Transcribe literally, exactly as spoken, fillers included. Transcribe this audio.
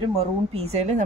ഒരു മെറൂൺ പീസിൽ.